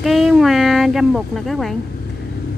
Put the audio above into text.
Cái hoa râm bụt nè các bạn.